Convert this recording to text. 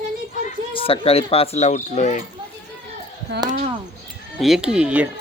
सकाळी 5ला उठलोय. ये की ये.